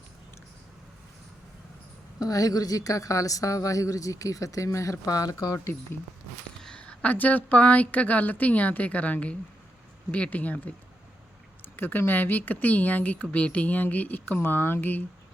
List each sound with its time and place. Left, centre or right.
2.1 s a woman's voice: left
6.6 s a woman's voice: centre